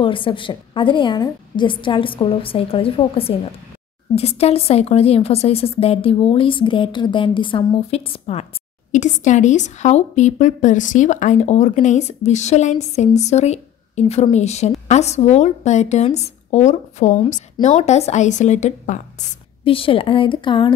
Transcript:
Perception, അതിനെയാണ് Gestalt school of psychology focus ചെയ്യുന്നത്. Gestalt psychology emphasizes that the whole is greater than the sum of its parts. It studies how people perceive and organize visual and sensory information as whole patterns or forms, not as isolated parts. Visual, അതായത് കാണുന്ന.